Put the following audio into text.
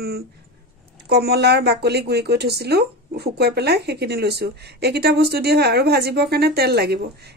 কমলাৰ বাকলি গুড়ি কৰি থৈছিলোঁ শুকুৱাই পেলাই, সেইখিনি লৈছোঁ। এইকেইটা বস্তু দিয়ে হয়। আৰু ভাজিবৰ কাৰণে তেল লাগিব।